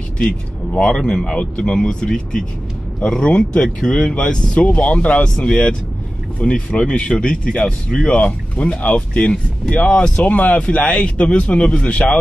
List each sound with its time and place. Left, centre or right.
0.7 s speech: centre
8.2 s speech: left
10.6 s speech: centre